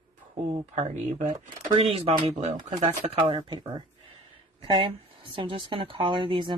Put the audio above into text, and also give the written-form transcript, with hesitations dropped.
Pool Party, but we're going to use Balmy Blue because that's the color of paper. Okay, so I'm just going to color these in.